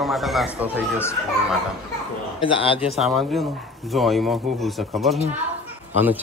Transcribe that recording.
માટે નાસ્તો થઈ ગયો સ્કૂલ માટે. આ જે સામાન રહ્યો ને, જો એમાં શું શું છે ખબર છે? અને.